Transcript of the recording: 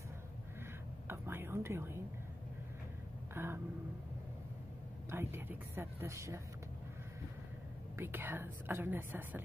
Of my own doing. Um, I did accept the shift because out of necessity.